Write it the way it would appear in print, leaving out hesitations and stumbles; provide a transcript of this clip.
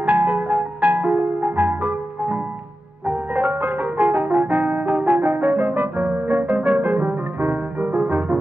(no speech)